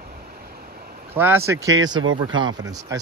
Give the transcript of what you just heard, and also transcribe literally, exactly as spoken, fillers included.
Classic case of overconfidence. I